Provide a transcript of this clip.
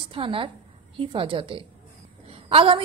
থানার হিফাজতে। আগামী।